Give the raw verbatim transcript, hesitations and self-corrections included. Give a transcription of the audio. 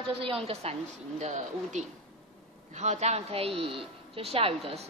就是用一个伞形的屋顶，然后这样可以就下雨的时。